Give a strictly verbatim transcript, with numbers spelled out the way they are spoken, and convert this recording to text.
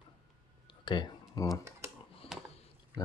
Ok, ngon.